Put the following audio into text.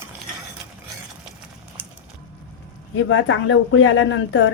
हे बघा, चांगलं उकळी आल्यानंतर.